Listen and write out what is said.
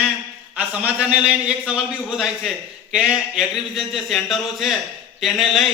આ સમાચારને લઈને એક સવાલ બી ઊભો થાય છે કે એગ્રીબિઝનેસ જે સેન્ટરો છે તેને લઈ.